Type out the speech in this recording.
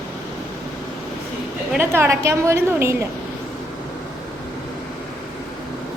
ഇവിടെ തുടയ്ക്കാൻ പോലും തുണിയില്ല.